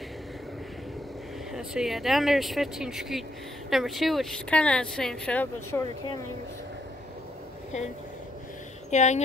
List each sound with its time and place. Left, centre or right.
1.5 s speech: centre
8.9 s a woman's voice: left